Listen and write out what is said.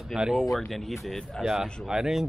Did more work than he did, as usual. I didn't.